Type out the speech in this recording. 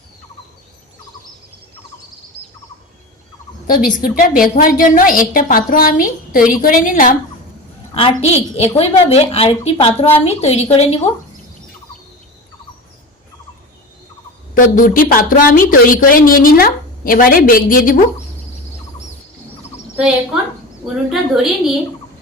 তো বিস্কুটটা বেক হওয়ার জন্য একটা পাত্র আমি তৈরি করে নিলাম, আর ঠিক একইভাবে আরেকটি পাত্র আমি তৈরি করে নিব। তো দুটি পাত্র আমি তৈরি করে নিয়ে নিলাম। এবারে বেক দিয়ে দিব। তো এখন উনুনটা ধরিয়ে নিয়ে।